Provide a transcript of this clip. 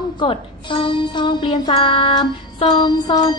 กด 2 2 เปลี่ยน 3 2 2